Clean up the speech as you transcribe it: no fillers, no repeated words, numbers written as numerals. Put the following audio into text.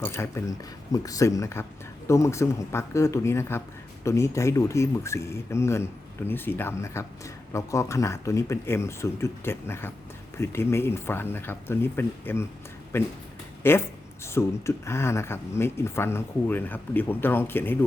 เราใช้เป็นหมึกซึมนะครับ ตัวหมึกซึมของ Parker ตัวนี้นะครับ ตัวนี้จะให้ดูที่หมึกสีน้ำเงิน ตัวนี้สีดำนะครับ แล้วก็ขนาดตัวนี้เป็น M 0.7 นะครับผลิตที่ Made in France นะครับ ตัวนี้เป็น M เป็น F 0.5 นะครับ Made in France ทั้งคู่เลยนะครับ เดี๋ยวผมจะลองเขียนให้ดู